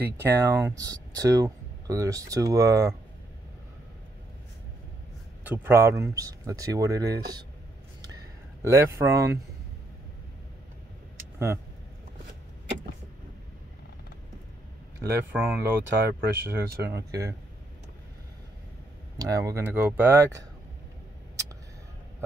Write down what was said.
Counts 2. So there's two problems. Let's see what it is. Left front, huh? Left front low tire pressure sensor. Okay. And we're gonna go back.